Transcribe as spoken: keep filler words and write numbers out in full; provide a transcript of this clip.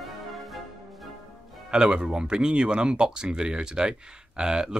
Hello everyone, bringing you an unboxing video today. Uh,